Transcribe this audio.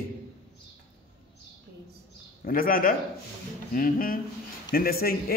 Yes. Understand that? Mm-hmm. Then they're saying